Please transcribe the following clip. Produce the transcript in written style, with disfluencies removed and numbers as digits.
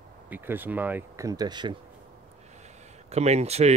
because of my condition. Coming to